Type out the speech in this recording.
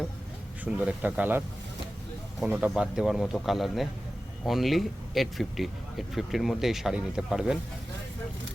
সুন্দর একটা কালার, কোনোটা বাদ দেওয়ার মতো কালার নেই। অনলি 850, 850-র মধ্যে এই শাড়ি নিতে পারবেন।